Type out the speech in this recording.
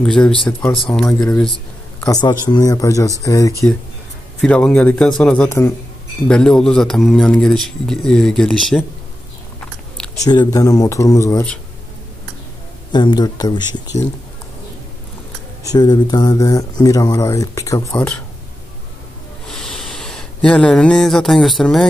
Güzel bir set varsa ona göre biz kasa açılımını yapacağız. Eğer ki Firavun geldikten sonra zaten belli oldu zaten mumyanın gelişi. Şöyle bir tane motorumuz var. M4 de bu şekil. Şöyle bir tane de Miramar'a ait pick-up var. Diğerlerini zaten göstermeye